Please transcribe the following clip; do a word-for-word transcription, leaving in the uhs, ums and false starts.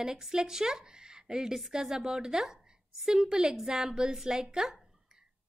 The next lecture, we'll discuss about the simple examples like a